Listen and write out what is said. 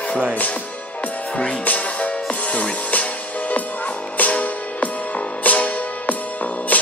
Fly Free Story.